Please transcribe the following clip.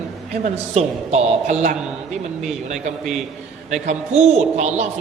ให้มันส่งต่อพลังที่มันมีอยู่ในคัมภีร์ในคำพูดของ Allah.